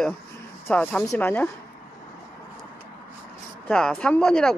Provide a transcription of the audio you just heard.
자, 잠시만요. 자, 3번이라고.